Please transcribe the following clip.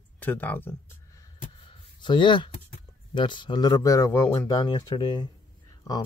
2000. So yeah, that's a little bit of what went down yesterday.